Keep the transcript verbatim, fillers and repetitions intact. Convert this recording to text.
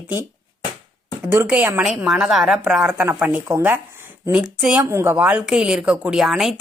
துர்க்கை அம்மனை மனதார பிரார்த்தனை பண்ணிக்கோங்க. நிச்சயம் உங்க வாழ்க்கையில் இருக்கக்கூடிய அனைத்து.